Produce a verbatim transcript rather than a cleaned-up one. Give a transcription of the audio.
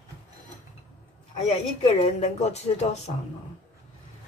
哎呀，一个人能够吃多少呢？